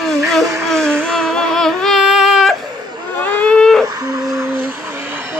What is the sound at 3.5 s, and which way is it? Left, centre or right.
Baby cry, centre.